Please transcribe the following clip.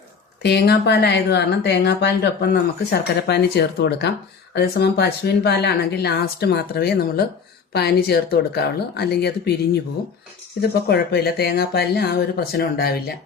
തേങ്ങാപ്പാലായത് കാരണം തേങ്ങാപ്പാലിന്റെ ഒപ്പം നമുക്ക് ശർക്കരപ്പാനി ചേർത്ത് കൊടുക്കാം. അതേസമയം പശുവിൻ പാലാണെങ്കിൽ ലാസ്റ്റ് മാത്രമേ നമ്മൾ പാനി ചേർത്ത് കൊടുക്കാവുള്ളൂ, അല്ലെങ്കിൽ അത് പിരിഞ്ഞു പോകും. ഇതിപ്പോൾ കുഴപ്പമില്ല, തേങ്ങാപ്പാലിന് ആ ഒരു പ്രശ്നം ഉണ്ടാവില്ല.